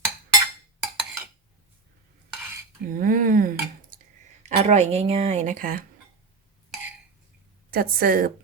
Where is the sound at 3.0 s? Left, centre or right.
Right.